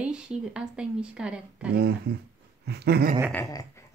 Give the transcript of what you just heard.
Și asta e mișcarea care fac.